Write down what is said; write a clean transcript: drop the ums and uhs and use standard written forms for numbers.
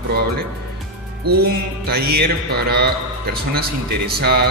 Probable, un taller para personas interesadas.